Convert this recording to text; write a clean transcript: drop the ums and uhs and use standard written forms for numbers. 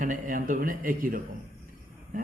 এখানে আনতে হবে না, একই রকম। হ্যাঁ।